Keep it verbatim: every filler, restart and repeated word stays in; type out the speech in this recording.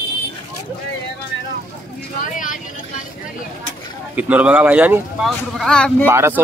कितने रुपए का भाईजान ये? बारह सौ।